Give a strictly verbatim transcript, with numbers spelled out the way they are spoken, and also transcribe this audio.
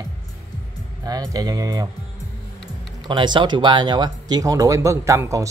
Đấy, nó chạy vòng vòng vòng. Con này sáu triệu ba nha bác, chuyển khoản đủ em bớt một trăm còn.